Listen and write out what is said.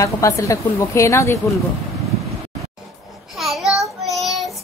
দেখো পার্সেলটা খুলবো, খেয়ে নাও দিয়ে খুলবো। Hello friends.